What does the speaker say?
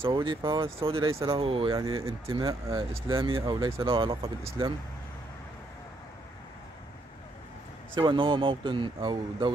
السعودي، فهو السعودي ليس له يعني انتماء إسلامي أو ليس له علاقة بالإسلام، سوى أن هو موطن أو دولة.